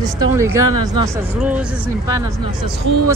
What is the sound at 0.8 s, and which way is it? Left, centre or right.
Speech, centre.